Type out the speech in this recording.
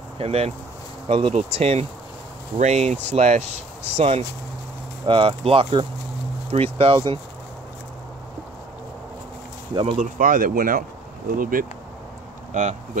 And then a little tin rain slash sun blocker, 3000. Got my little fire that went out a little bit, but